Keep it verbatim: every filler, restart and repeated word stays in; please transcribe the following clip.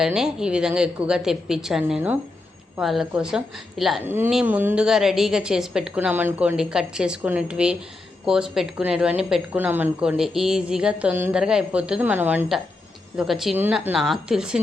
ఈ విధంగా ఎక్కువగా తెప్పించాను నేను వాళ్ళ కోసం. ఇలా అన్నీ ముందుగా రెడీగా చేసి పెట్టుకున్నాం అనుకోండి, కట్ చేసుకునేటివి, కోసి పెట్టుకునేటివన్నీ పెట్టుకున్నాం అనుకోండి, ఈజీగా తొందరగా అయిపోతుంది మన వంట. ఇది ఒక చిన్న నాకు తెలిసిన.